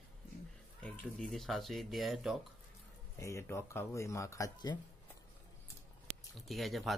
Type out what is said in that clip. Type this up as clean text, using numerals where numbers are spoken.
একটু দিদি শাশুড়ি দেয় টক, এই যে টক খাবো, এই মা খাচ্ছে। ঠিক আছে, ভাত।